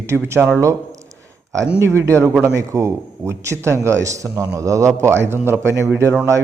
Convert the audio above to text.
YouTube ఛానల్లో అన్ని వీడియోలు కూడా మీకు ఉచితంగా ఇస్తున్నాను. దాదాపు 500 పైన వీడియోలు ఉన్నాయి.